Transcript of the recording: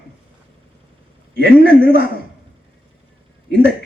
என்ன நிர்வாகம்? இந்த.